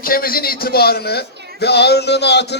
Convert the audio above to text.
Ülkemizin itibarını ve ağırlığını artırır.